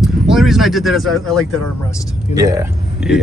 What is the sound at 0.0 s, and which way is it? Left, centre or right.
Speech, centre.